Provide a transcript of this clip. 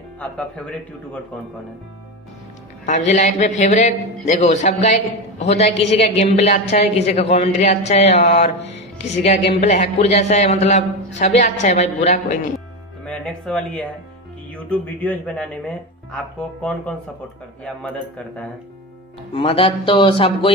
आपका favourite YouTuber कौन कौन है? पबजी लाइट में फेवरेट देखो सबका एक होता है, किसी का गेम प्ले अच्छा है, किसी का कमेंट्री अच्छा है और किसी का game play hacker जैसा है, मतलब सभी अच्छा है भाई, बुरा कोई नहीं। तो मेरा नेक्स्ट सवाल ये है कि यूट्यूब वीडियोज बनाने में आपको कौन कौन सपोर्ट करता है या मदद करता है? मदद तो सब कोई।